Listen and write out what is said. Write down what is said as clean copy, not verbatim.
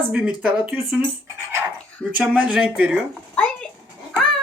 Az bir miktar atıyorsunuz. Mükemmel renk veriyor. Ay.